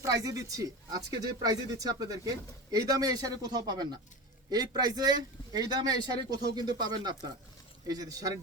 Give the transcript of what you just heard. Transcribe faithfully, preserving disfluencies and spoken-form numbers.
প্রাইজে দিচ্ছি আজকে, যে প্রাইজে দিচ্ছি আপনাদেরকে, এই দামে এই শাড়ি কোথাও পাবেন না। এই প্রাইজে, এই দামে এই শাড়ি কোথাও কিন্তু পাবেন না আপনারা। এই যে শাড়ির।